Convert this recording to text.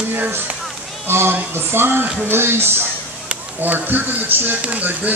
Years. The fire and police are cooking the chicken. They've been